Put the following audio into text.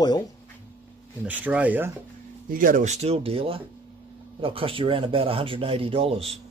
Oil in Australia, you go to a Stihl dealer, it'll cost you around about $180.